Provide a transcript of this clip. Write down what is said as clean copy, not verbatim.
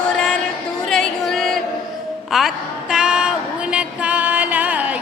துறையுள் அத்தா உனக்காலாய்.